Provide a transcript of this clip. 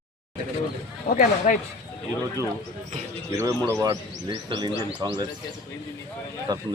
ఓకేనా, రైట్. ఈరోజు 23వ ward national Indian Congress తరఫున.